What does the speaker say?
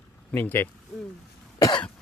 Ninh ces.